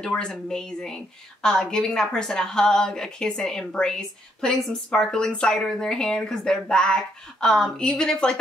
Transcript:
Door is amazing. Giving that person a hug, a kiss, and embrace, putting some sparkling cider in their hand because they're back. Even if like